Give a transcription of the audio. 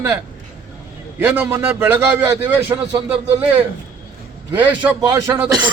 ಏನು ಮೊನ್ನೆ ಬೆಳಗಾವಿ ಅಧಿವೇಶನ ಸಂದರ್ಭದಲ್ಲಿ ದ್ವೇಷ ಭಾಷಣದ.